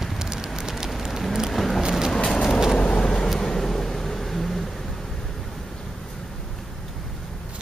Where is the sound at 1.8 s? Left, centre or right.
Centre.